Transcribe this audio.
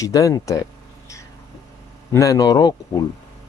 Accidente, nenorocul.